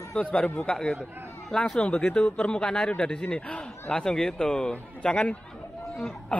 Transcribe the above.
Terus baru buka gitu. Langsung begitu permukaan air udah di sini, langsung gitu. Jangan.